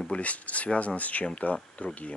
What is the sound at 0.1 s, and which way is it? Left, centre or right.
Speech, left.